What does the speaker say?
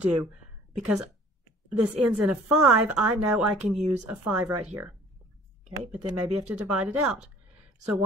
Do. Because this ends in a 5, I know I can use a 5 right here. Okay, but then maybe you have to divide it out. So